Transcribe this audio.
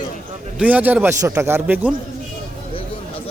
2200 টাকা। আর বেগুন?